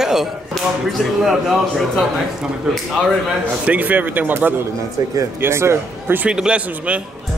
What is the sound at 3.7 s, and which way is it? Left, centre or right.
Speech, right.